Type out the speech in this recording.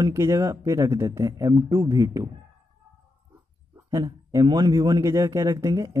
की जगह पे रख देते हैं m2 v2, है ना। m1 v1 की जगह क्या रख देंगे?